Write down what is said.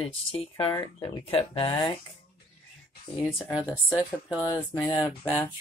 Tea cart that we cut back. These are the sofa pillows made out of bath.